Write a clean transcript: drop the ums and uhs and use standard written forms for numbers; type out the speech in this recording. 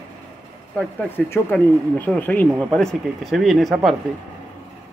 Tac, tac, se chocan y nosotros seguimos. Me parece que se viene esa parte.